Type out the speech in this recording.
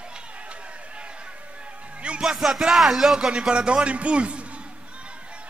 Ni un paso atrás, loco, ni para tomar impulso.